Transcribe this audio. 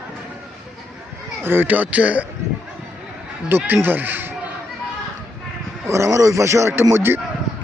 আর ওইটা হচ্ছে দক্ষিণ পাড়ের। আর আমার ওই পাশে আর একটা মসজিদ।